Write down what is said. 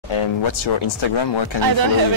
And what's your Instagram? Where can we follow I don't have you?